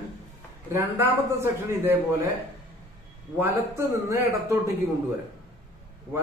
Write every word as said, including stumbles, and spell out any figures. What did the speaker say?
രണ്ടാമത്തെ സെക്ഷൻ ഇതേപോലെ വലത്ത് നിന്ന് ഇടത്തോട്ടേക്ക് കൊണ്ടുവരാം.